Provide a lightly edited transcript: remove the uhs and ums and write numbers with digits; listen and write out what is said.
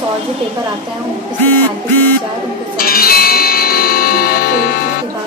और जो पेपर आते हैं उन पिछले साल के 3-4 उनको सॉल्व किया था। फिर उसके बाद।